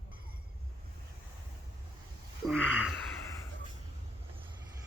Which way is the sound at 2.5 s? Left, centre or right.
Centre.